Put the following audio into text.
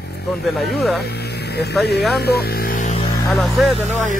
Donde la ayuda está llegando a la sede de Nuevas Ideas.